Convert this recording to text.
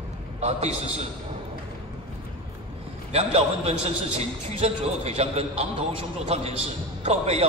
啊，第14，两脚分蹲伸字形，屈身左右腿相跟，昂头胸坐烫前式，靠背要。